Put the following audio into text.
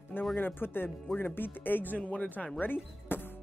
And then we're gonna beat the eggs in one at a time. Ready?